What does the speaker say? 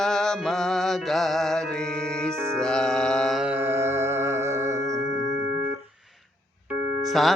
మ గ రి స. సా.